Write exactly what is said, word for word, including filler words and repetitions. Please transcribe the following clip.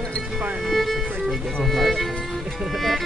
It's fun. It's like